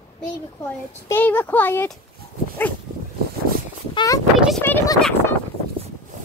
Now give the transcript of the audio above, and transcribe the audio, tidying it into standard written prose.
Be required. Be required. And we just reading what that says.